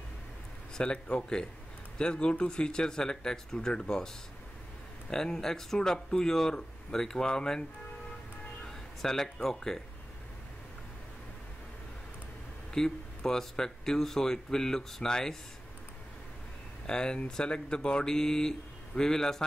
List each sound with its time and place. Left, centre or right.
0.7 s speech: centre
5.1 s speech: centre
8.6 s speech: centre
12.7 s speech: centre
16.8 s speech: centre